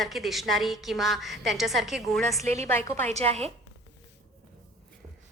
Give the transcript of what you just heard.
दिसणारी किंवा त्यांच्यासारखे गुण असलेली बायको पाहिजे आहे?